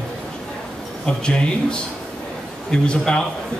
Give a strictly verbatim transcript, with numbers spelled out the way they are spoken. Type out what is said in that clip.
Of James. It was about